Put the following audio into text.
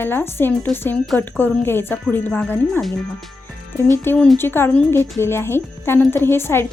Same to same cut करून घ्यायचा पुढील भाग आणि मागील भाग. तर मी ते उंची काढून घेतलेले आहे. त्यानंतर हे साईड.